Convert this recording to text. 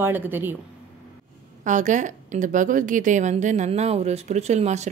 அவளுக்கு தெரியும். ஆக இந்த பகவத்கீதையை வந்து நன்னா ஒரு ஸ்பிரிச்சுவல் மாஸ்டர்.